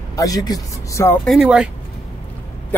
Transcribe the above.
As you can, so anyway.